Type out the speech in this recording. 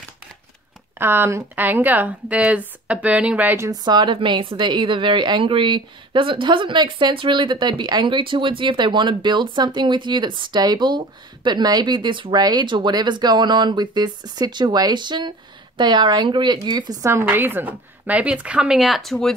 Anger. There's a burning rage inside of me. So they're either very angry. Doesn't make sense really that they'd be angry towards you if they want to build something with you that's stable. But maybe this rage or whatever's going on with this situation, they are angry at you for some reason. Maybe it's coming out towards